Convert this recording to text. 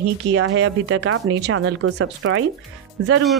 नहीं किया है अभी तक आपने चैनल को सब्सक्राइब ज़रूर।